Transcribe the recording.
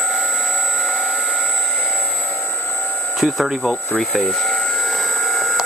230 volt 3-phase.